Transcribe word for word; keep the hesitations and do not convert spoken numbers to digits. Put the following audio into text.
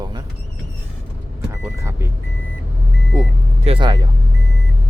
นะ ค่าคนขับอีก อู้เที่ยวเท่าไหร่จ้ะ?